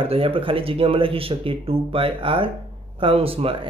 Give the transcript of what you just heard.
તો અહીંયા આપણે ખાલી જગ્યામાં લખી શકીએ 2 પાઈ આર કૌંસમાં.